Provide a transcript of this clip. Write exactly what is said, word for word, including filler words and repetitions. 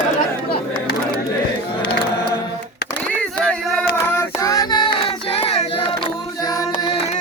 ಶ್ರೀಶೈಲವಾಸನೆ ಶೇಷಭೂಷಣೆ.